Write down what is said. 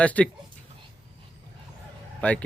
Plastic.